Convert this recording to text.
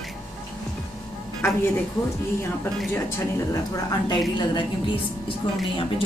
अब ये देखो, ये यहाँ पर मुझे अच्छा नहीं लग रहा, थोड़ा अनटाइडी लग रहा है, क्योंकि इसको हमने यहाँ पे।